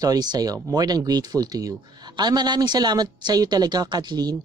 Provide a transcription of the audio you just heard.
Stories sa'yo. More than grateful to you. Ay, maraming salamat sa'yo talaga, Kathleen.